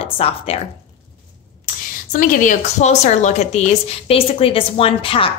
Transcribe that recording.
Soft there. So let me give you a closer look at these. Basically, this one pack